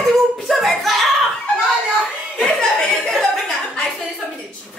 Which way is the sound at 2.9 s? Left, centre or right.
Centre.